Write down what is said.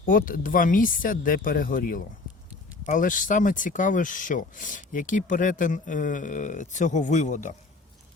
От два місця, де перегоріло. Але ж саме цікаве, що який перетин цього вивода.